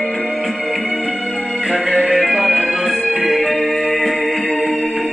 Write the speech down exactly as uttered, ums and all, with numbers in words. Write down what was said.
Kader bana dost değil.